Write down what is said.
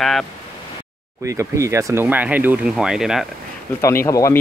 ครับ คุยกับพี่แกสนุกมากให้ดูถึงหอยเลยนะแล้วตอนนี้เขาบอกว่ามี